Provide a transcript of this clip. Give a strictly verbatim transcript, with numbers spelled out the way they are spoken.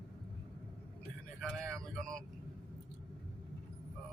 দেখেন, এখানে আমি কোনো।